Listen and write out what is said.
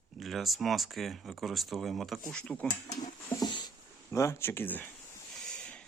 Для смазки використовуємо таку штуку. Да, Чекідзе?